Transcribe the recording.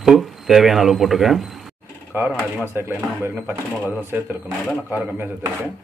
உப்பு தேவையான அளவு போட்டிருக்கேன். காரம் அதிகமாக சேர்க்கல, ஏன்னா நம்ம ஏற்கனவே பச்சை மிளகா அதெல்லாம் சேர்த்துருக்கனால நான் காரம் கம்மியாக சேர்த்துருக்கேன்.